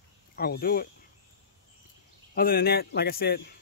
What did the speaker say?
I will do it. Other than that, like I said,